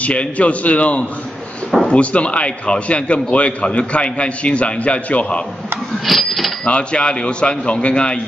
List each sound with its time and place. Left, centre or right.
0.0 s a man's voice: left
6.0 s speech: centre
6.6 s a man's voice: left